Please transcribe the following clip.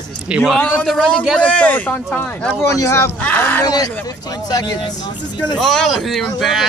You all have to run together so it's on time. Everyone, you have 1 minute, 15 seconds. This is gonna. Oh, that wasn't even bad.